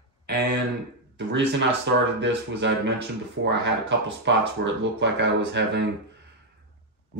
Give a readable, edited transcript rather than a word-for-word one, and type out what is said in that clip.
And the reason I started this was I'd mentioned before I had a couple spots where it looked like I was having